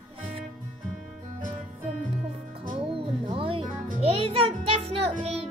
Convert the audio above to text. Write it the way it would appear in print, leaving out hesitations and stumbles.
From Puff Coal, no. It is definitely.